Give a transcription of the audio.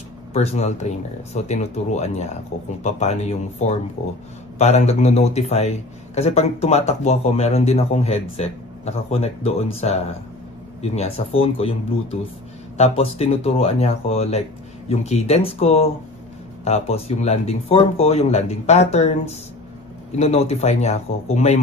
Personal trainer. So, tinuturuan niya ako kung paano yung form ko. Parang nagno-notify. Kasi pag tumatakbo ako, meron din akong headset. Nakakonect doon sa, yun nga, sa phone ko, yung Bluetooth. Tapos, tinuturuan niya ako like yung cadence ko, tapos yung landing form ko, yung landing patterns. Ino-notify niya ako kung may